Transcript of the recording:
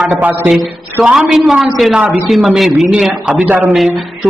පස්සේ ස්වාමින් වහන්සේලා විසින්ම මේ විනය අභිධර්මය.